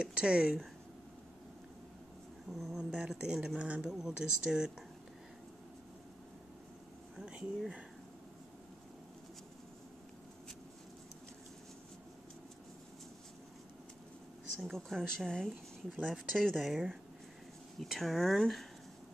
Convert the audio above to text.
Two. Well, I'm about at the end of mine, but we'll just do it right here. Single crochet. You've left two there. You turn.